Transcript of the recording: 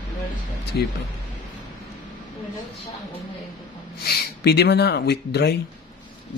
Sige pa. Pero dapat siya ang una yung Pwede man na week dry.